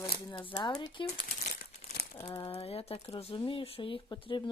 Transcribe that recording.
Динозавриків. Я так розумію, що їх потрібно.